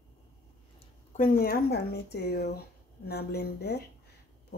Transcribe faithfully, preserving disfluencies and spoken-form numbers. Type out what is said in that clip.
Kounye a, m pral mete yo nan blender.